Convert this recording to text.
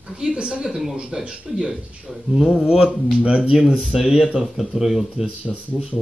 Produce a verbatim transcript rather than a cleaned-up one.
Какие ты советы можешь дать? Что делать человеку? Ну вот, один из советов, который вот я сейчас слушал.